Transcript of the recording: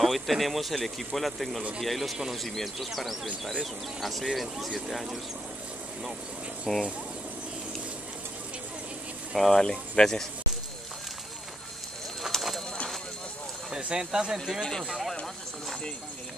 Hoy tenemos el equipo, la tecnología y los conocimientos para enfrentar eso. Hace 27 años no. Ah, vale, gracias. 60 centímetros.